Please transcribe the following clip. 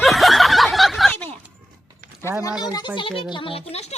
काय भैया? काय मागायचं पैसे? भेटला मला कुणास.